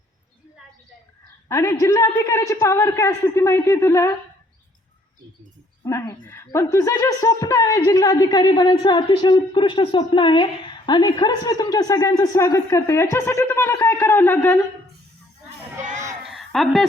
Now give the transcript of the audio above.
आणि जिल्हाधिकाऱ्याची पावर काय असते ती माहिती आहे तुला? नाही. पण तुझं जे स्वप्न आहे जिल्हाधिकारी बनायचं, अतिशय उत्कृष्ट स्वप्न आहे आणि खरंच मी तुमच्या सगळ्यांचं स्वागत करते. याच्यासाठी तुम्हाला काय करावं लागेल? अभ्यास.